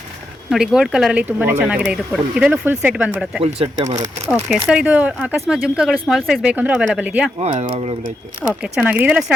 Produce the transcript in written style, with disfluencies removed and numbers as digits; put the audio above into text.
ನೋಡಿ, ಗೋಲ್ಡ್ ಕಲರಲ್ಲಿ ತುಂಬಾನೇ ಚೆನ್ನಾಗಿದೆ ಇದು ಕೂಡ. ಇದೆಲ್ಲ ಫುಲ್ ಸೆಟ್ ಬಂದ್ಬಿಡುತ್ತೆ. ಫುಲ್ ಸೆಟ್ಟೇ ಬರುತ್ತೆ. ಓಕೆ ಸರ್, ಇದು ಅಕಸ್ಮಾತ್ ಜುಮ್ಕಗಳು ಸ್ಮಾಲ್ ಸೈಜ್ ಬೇಕಂದ್ರೆ ಅವೈಲೇಬಲ್ ಇದೆಯಾ? ಹಾಂ, ಅವೈಲೇಬಲ್ ಐತೆ. ಓಕೆ, ಚೆನ್ನಾಗಿದೆ ಇದೆಲ್ಲ.